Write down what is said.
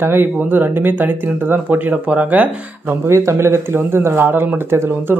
இப்போ வந்து ரெண்டுமே தனித்து நின்று தான் போட்டியிட போகிறாங்க. ரொம்பவே தமிழகத்தில் வந்து இந்த நாடாளுமன்ற தேர்தல் வந்து.